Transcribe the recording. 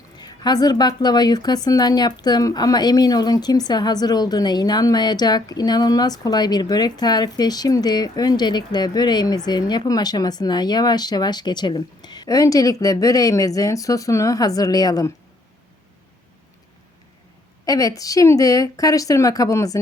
Hazır baklava yufkasından yaptım ama emin olun kimse hazır olduğuna inanmayacak. İnanılmaz kolay bir börek tarifi. Şimdi öncelikle böreğimizin yapım aşamasına yavaş yavaş geçelim. Öncelikle böreğimizin sosunu hazırlayalım. Evet, şimdi karıştırma kabımızın